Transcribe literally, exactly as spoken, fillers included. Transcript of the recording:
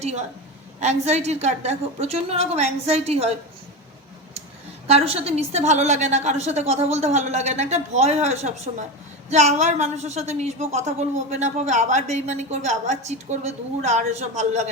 হয়। অ্যাংজাইটির কার্ড দেখো, প্রচণ্ড রকম অ্যাংজাইটি হয়, কারোর সাথে মিশতে ভালো লাগে না, কারোর সাথে কথা বলতে ভালো লাগে না, একটা ভয় হয় সবসময় যে আবার মানুষের সাথে মিশবো, কথা বলবো, ওপেন আপ হবে, আবার বেইমানি করবে, আবার চিট করবে, দূর, আর এসব ভালো লাগে।